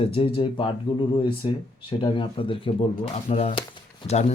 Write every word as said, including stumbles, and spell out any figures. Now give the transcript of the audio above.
যেই যেই পার্টগুলো রয়েছে সেটা আমি আপনাদেরকে বলবো। আপনারা জানেন।